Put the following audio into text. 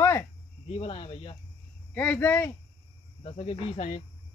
ओए। दी बुलाए भैया। कैसे? 10 के 20 आए।